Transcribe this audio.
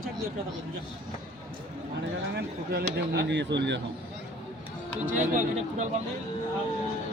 মানে জানাবেন খুটালে যেমনি নিয়ে চলে যাও। তুই যে এটা কুড়াল বান্ধে।